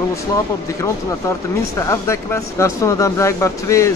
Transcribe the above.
Willen slapen op de grond omdat daar tenminste afdek was. Daar stonden dan blijkbaar twee